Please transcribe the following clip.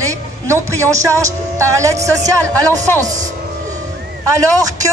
Non pris en charge par l'aide sociale à l'enfance. Alors que